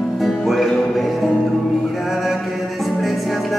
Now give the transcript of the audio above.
Puedo ver en tu mirada que desprecias la